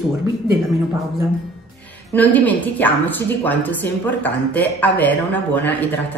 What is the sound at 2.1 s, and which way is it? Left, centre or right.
A woman's voice, centre.